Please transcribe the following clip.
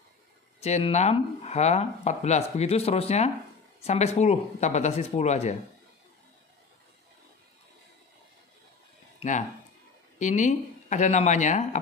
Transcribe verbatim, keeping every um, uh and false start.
C enam H empat belas. Begitu seterusnya sampai sepuluh. Kita batasi sepuluh aja. Nah, ini ada namanya.